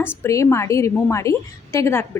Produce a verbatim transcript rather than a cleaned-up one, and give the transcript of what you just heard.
Spray ಮಾಡಿ remove ಮಾಡಿ ತೆಗೆದಾಕ್ಬಿಡಿ.